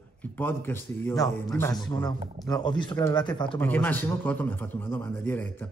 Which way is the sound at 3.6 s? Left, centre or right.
Centre.